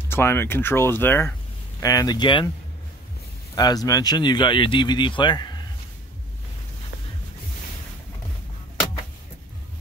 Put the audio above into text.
Climate control is there. And again, as mentioned, you got your DVD player.